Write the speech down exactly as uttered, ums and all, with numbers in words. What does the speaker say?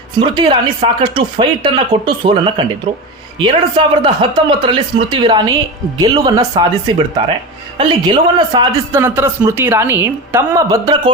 ಸ್ಮೃತಿ ಇರಾನಿ ಸಾಕಷ್ಟು ಫೈಟ್ ಅನ್ನ ಕೊಟ್ಟು ಸೋಲನ್ನ ಕಂಡಿದ್ರು. ಎರಡು ಸಾವಿರದ ಹತ್ತೊಂಬತ್ತರಲ್ಲಿ ಸ್ಮೃತಿ ಇರಾನಿ ಗೆಲುವನ್ನ ಸಾಧಿಸಿ ಬಿಡ್ತಾರೆ. ಅಲ್ಲಿ ಗೆಲುವನ್ನ ಸಾಧಿಸಿದ ನಂತರ ಸ್ಮೃತಿ ಇರಾನಿ ತಮ್ಮ ಭದ್ರಕೋಟೆ.